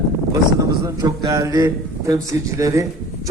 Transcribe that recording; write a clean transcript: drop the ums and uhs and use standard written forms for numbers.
Basınımızın çok değerli temsilcileri.